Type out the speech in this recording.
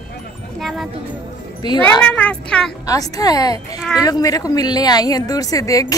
नाम पीयू। मेरा नाम आस्था। आस्था है। हाँ। ये लोग मेरे को मिलने आई हैं दूर से देख।